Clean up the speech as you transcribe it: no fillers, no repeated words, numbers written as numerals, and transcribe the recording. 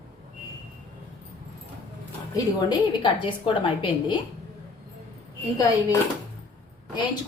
ఇదిగోండి, ఇవి కట్ చేసుకోవడం అయిపోయింది. ఇంకా ఇవి వేయించుకో.